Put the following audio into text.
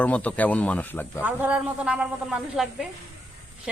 মতো কেমন মানুষ লাগবে? হাল ধরার মতন আমার মতন মানুষ লাগবে।